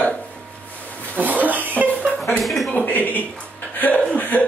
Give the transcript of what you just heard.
I need to wee.